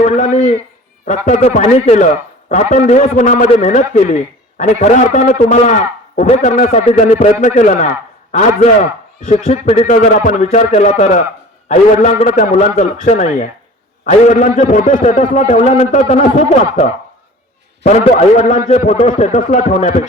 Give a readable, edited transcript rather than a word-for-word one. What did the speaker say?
वडिलांनी रक्ताचं पाणी केलं, रात्रंदिवस उन्हामध्ये मेहनत केली आणि खऱ्या अर्थानं तुम्हाला उभे करण्यासाठी ज्यांनी प्रयत्न केला ना, आज शिक्षित पिढीचा जर आपण विचार केला तर आई वडिलांकडे त्या मुलांचं लक्ष नाहीये. आई वडिलांचे फोटो स्टेटसला ठेवल्यानंतर त्यांना सुख वाटतं, परंतु आई वडिलांचे फोटो स्टेटसला ठेवण्यापेक्षा.